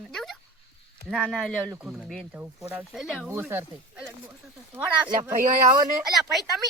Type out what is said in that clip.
ના ના, એટલે ઓલું ખોટું બેન થવું ફોડાવશે. ગોસર થઈ. એટલે ભાઈ અહીં આવો ને. અલ્યા ભાઈ તમે.